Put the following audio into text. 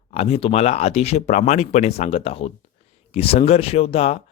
आम्ही तुम्हाला अतिशय प्रामाणिकपणे सांगत आहोत की संघर्ष योद्धा.